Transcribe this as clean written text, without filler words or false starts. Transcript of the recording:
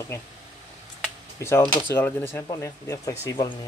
Bisa untuk segala jenis handphone ya, dia fleksibel nih.